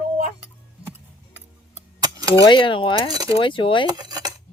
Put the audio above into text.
สวยอะน้องวะสวยสวย